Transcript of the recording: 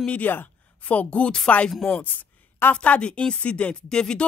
Media for good 5 months. After the incident, Davido.